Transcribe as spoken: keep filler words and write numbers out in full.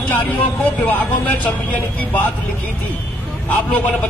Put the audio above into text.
कर्मचारियों को विभागों में संविलियन की बात लिखी थी। आप लोगों ने।